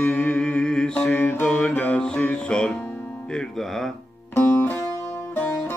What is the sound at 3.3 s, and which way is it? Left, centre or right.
Speech, centre.